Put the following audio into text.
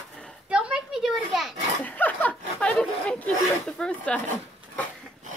Don't make me do it again. I didn't make you do it the first time.